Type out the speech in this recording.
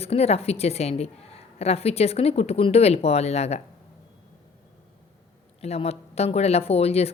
Rough ఇచ్చేసేయండి. Rough ఇచ్చేసుకుని కుట్టుకుంటూ వెళ్ళిపోవాలి ఇలాగా. ఇలా మొత్తం కూడా ఇలా ఫోల్డ్.